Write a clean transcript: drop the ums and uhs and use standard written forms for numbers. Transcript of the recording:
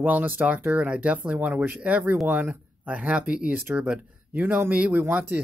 Wellness Doctor, and I definitely want to wish everyone a happy Easter, but you know me, we want to